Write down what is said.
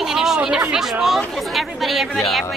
In a fishbowl because everybody, everybody,